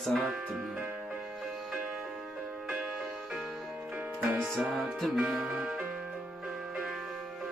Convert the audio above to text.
Sagte mir, er sagte mir.